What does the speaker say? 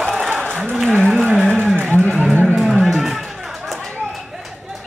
அருமை அருமை அருமை.